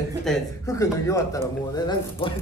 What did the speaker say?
服脱ぎ終わったらもうね、なんかこれ。